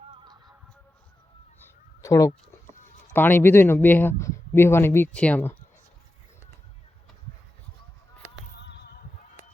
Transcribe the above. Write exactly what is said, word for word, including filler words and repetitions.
થોડોક પાણી પીધું ને બે બેહવાની બીક છે આમાં.